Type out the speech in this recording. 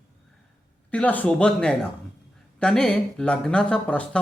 तिला सोबत न्यायला. त्याने लग्नाचा प्रस्ताव.